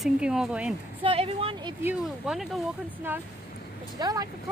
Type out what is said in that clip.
Sinking all the way in. So everyone, if you want to go walk on snow, but you don't like the cold,